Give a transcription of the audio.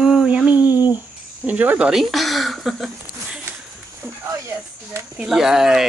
Ooh, yummy. Enjoy, buddy. Oh, yes. He loves Yay.